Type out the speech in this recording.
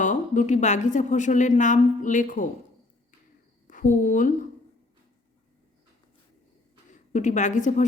দুটি বাগিচা ফসলের নাম লেখো। ফুল। দুটি বাগিচা।